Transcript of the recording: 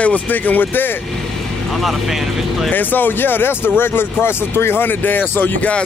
Was thinking with that. I'm not a fan of it. And so, yeah, that's the regular Chrysler 300 dash. So you guys